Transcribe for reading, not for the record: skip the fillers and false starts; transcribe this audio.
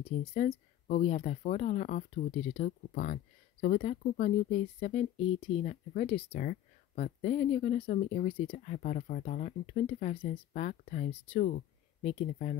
But we have that $4 off 2 digital coupon. So with that coupon, you pay $7.18 at the register, but then you're going to submit your receipt to Ibotta for $1.25 back times 2, making the final